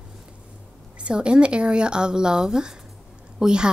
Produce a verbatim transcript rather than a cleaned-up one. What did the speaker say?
So in the area of love, we have